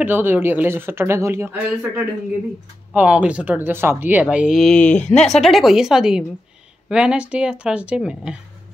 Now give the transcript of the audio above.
फिर दो जोड़ी अगले सैटरडे धो लियो। अगले सैटरडे होंगे भी। हाँ, अगले सैटरडे तो शादी है भाई। नहीं, सैटरडे को ये शादी, वेडनेसडे या थर्सडे में।